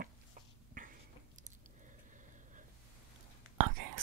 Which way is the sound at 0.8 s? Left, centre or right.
Right.